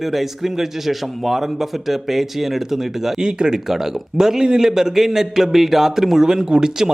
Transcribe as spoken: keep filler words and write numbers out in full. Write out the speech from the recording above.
ഒരു ഐസ്ക്രീം കഴിച്ച ശേഷം വാറൻ ബഫറ്റ് പേ ചെയ്യാൻ എടുത്തു നീട്ടുക ഈ ക്രെഡിറ്റ് കാർഡാകും. ബെർലിനിലെ ബെർഗൈൻ നൈറ്റ് ക്ലബിൽ രാത്രി മുഴുവൻ കുടിച്ച്.